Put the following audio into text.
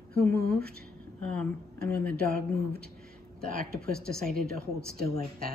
Who moved. And when the dog moved, the octopus decided to hold still like that.